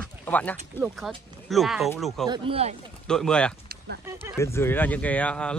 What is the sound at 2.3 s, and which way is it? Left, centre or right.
Speech, right.